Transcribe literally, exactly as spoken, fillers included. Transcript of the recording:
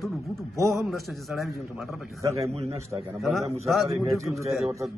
ټولو بوټو باغ هم نشته چې سړی وي چې ټماټر پکې. دغه موږ نشته کنه، بس مسافر ګټي ورته.